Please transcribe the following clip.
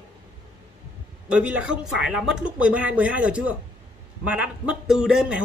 Bởi vì là không phải là mất lúc 12 giờ trưa mà đã mất từ đêm ngày.